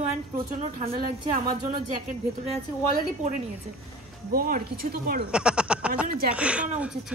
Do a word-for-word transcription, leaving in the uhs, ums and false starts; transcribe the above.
And প্রচন্ড ঠান্ডা লাগছে, আমার জন্য জ্যাকেট ভেতরে আছে, ও অলরেডি পরে নিয়েছে। বর কিছু তো করো, আমার জন্য জ্যাকেট আনা উচিত ছিল।